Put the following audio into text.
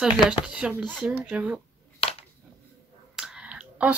Ça, je l'ai acheté sur Blissim, j'avoue.